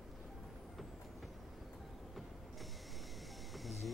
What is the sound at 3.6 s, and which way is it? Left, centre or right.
Livestock, centre.